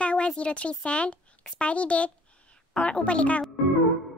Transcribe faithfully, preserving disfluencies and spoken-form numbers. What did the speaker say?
हुआ है zero three sand, expiry date और ऊपर लिखा।